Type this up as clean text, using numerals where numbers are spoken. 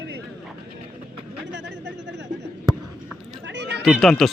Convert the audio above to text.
দুর্দান্ত।